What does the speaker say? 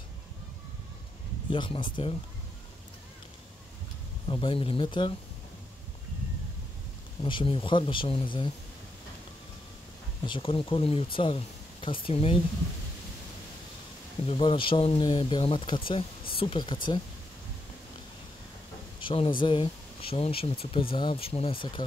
Yachtmaster, 40 מילימטר. מה שמיוחד בשעון הזה, זה שקודם כל הוא מיוצר custom made. מדובר על שעון ברמת קצה, סופר קצה. השעון הזה, שעון שמצופה זהב, 18 קראט.